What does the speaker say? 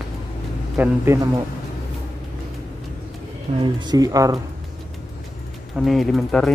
Kantin na mo. May CR. Ani elementary.